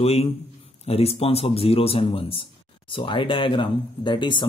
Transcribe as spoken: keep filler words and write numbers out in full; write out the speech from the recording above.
Showing a response of zeros and ones. So eye diagram, that is.